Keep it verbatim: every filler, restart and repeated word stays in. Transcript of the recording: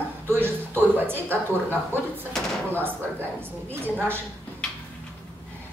Той же, той воде, которая находится у нас в организме в виде наших.